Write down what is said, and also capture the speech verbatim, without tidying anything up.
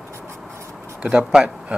Terdapat.